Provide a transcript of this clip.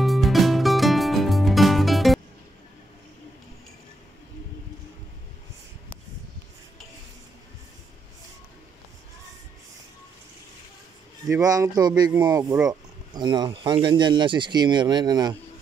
Di ba ang tubig mo, bro? Ano, hanggang dyan lang si skimmer na yun, ano?